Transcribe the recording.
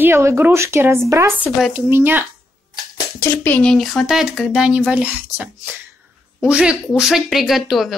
Ел игрушки разбрасывает, у меня терпения не хватает, когда они валяются. Уже кушать приготовил.